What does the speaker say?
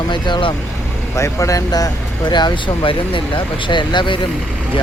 സംബന്ധിച്ചോളം ഭയപ്പെടേണ്ട ഒരാവശ്യം വരുന്നില്ല. പക്ഷേ എല്ലാവരും.